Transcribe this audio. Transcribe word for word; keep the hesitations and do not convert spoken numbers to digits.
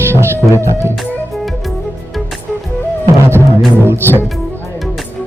বিশ্বাস করে থাকে। রাধারানী বলছেন।